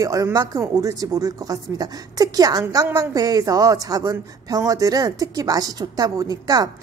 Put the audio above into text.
얼마큼 오를지 모를 것 같습니다. 특히 안강망 배에서 잡은 병어들은 특히 맛이 좋다 보니까